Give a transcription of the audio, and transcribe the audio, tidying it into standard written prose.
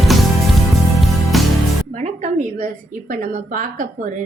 வணக்கம் வியூவர்ஸ், இப்போ நம்ம பார்க்க போகிற